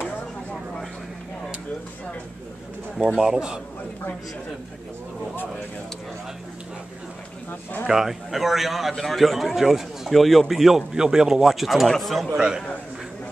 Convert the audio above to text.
More models. Guy. I've been already on. Joe, you'll be able to watch it tonight. I want a film credit.